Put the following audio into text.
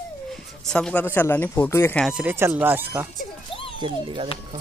सबका तो चल रहा नहीं, फोटो ये खींच रहे, चल रहा इसका। जल्दी का देखो।